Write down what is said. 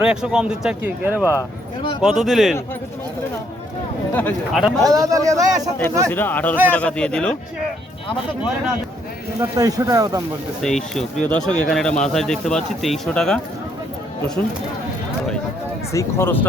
100 কম দিচ্ছে কি রে বা? কত দিলেন? এই কচিটা 1800 টাকা দিয়ে দিল। 2300 টাকা দাম বলতেছে। 2300। প্রিয় দর্শক, এখানে একটা মাঝারি দেখতে পাচ্ছি, 2300 টাকা রসুন। ভাই, সেই খরচটা।